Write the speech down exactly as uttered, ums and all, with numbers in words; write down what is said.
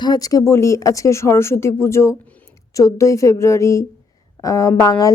আজকে বলি, আজকে সরস্বতী পুজো, চোদ্দোই ফেব্রুয়ারি, বাঙালি।